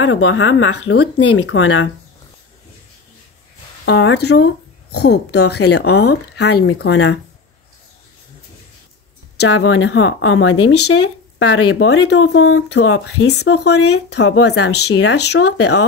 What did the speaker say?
رو با هم مخلوط نمی کنم. آرد رو خوب داخل آب حل می کنم. جوانه ها آماده می‌شه برای بار دوم تو آب خیس بخوره تا بازم شیرش رو به آب.